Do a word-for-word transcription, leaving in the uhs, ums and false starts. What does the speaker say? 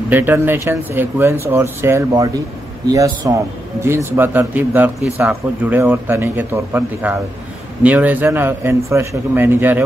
Determination एक्वेंस और cell body या सोम jeans बतरतीब दरख्त की शाखों, जुड़े और तने के तौर पर दिखावे। न्यूरेशन इंफ्रास्ट्रक्चर मैनेजर है।